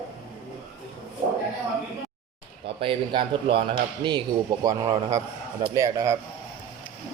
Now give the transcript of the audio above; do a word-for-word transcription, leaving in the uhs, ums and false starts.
ต่อไปเป็นการทดลองนะครับ นี่คืออุปกรณ์ของเรานะครับอันดับแรกนะครับ